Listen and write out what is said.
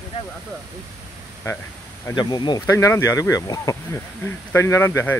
はい。あ、じゃあもう2人並んでやるよ、もう。2人並んで、はい。